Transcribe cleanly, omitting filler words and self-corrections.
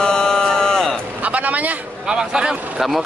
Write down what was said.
Apa namanya? Lawang Sewu. Kamu.